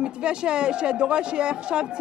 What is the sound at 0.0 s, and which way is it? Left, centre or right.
Speech, right.